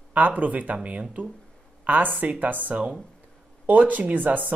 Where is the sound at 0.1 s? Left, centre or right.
Right.